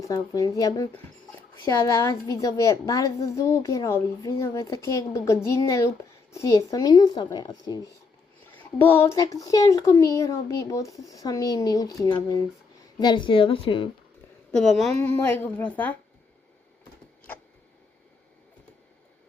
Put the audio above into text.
Więc ja bym chciała dla was, widzowie, bardzo długie robić. Widzowie, takie jakby godzinne lub 30-minutowe oczywiście. Bo tak ciężko mi robi, bo to czasami mi ucina, więc zaraz się zobaczymy. Dobra, mam mojego brata.